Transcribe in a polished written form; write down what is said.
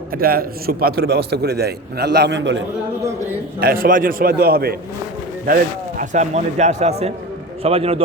একটা সুপাত্র ব্যবস্থা করে দেয়। মানে আল্লাহ আমিন বলেন। হ্যাঁ, সবার জন্য সবাই দোয়া হবে, যাদের আশা মনে যা আশা আছে সবার জন্য।